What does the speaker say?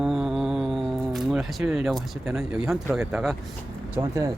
하시려고 하실 때는 여기 현트럭에다가 저한테.